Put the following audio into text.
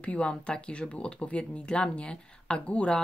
Kupiłam taki, że był odpowiedni dla mnie, a góra.